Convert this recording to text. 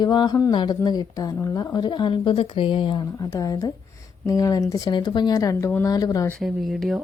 വിവാഹം നടന്നു കിട്ടാനുള്ള ഒരു അത്ഭുത ക്രിയയാണ്. അതായത് നിങ്ങൾ എന്ത് ചെയ്യണം, ഇതിപ്പോൾ ഞാൻ 2-3-4 പ്രാവശ്യം വീഡിയോ